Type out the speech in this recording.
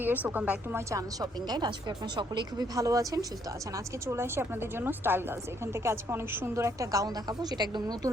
Viewers, welcome back to my channel Shopping Guide. আজকে আপনারা সকলেই খুবই ভালো আছেন, সুস্থ আছেন। আজকে চলে আসি আপনাদের জন্য স্টাইল গার্লস। এখান থেকে আজকে অনেক সুন্দর একটা গাউন দেখাবো, যেটা একদম নতুন।